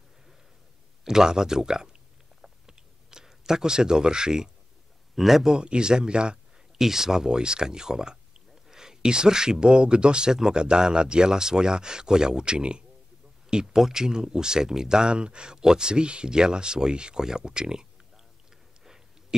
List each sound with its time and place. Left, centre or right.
1.0 s speech: right
2.4 s clicking: right
5.1 s a man's voice: centre
5.5 s speech: right
6.8 s speech: centre; by 12.8 s right
13.7 s speech: centre
15.0 s speech: right